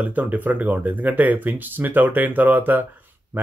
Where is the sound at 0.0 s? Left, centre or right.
Right.